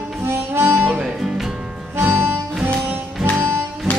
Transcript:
Molt bé.